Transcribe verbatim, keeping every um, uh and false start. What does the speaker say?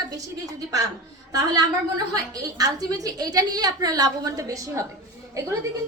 বেশি দিয়ে যদি পান, তাহলে আমার মনে হয় এই আলটিমেটলি এটা নিলে আপনার লাভবানটা বেশি হবে। এগুলোতে কিন্তু।